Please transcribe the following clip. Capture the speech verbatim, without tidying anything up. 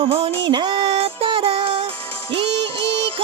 になったらいい。